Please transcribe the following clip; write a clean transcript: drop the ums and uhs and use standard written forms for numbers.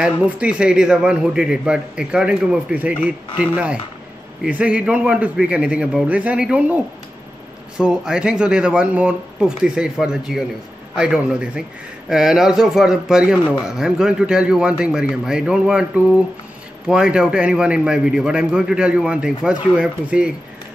And Mufti Saeed is the one who did it. But according to Mufti Saeed, he denied. He said he don't want to speak anything about this and he don't know. So I think so there's a one more Mufti Saeed for the Geo News. I don't know this thing. And also for the Maryam Nawaz, I'm going to tell you one thing, Maryam. I don't want to point out anyone in my video, but I'm going to tell you one thing. First you have to see.